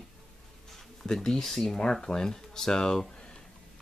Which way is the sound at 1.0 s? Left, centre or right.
Centre.